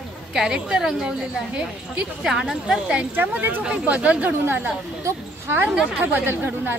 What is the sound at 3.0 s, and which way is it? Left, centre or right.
A woman's voice, right.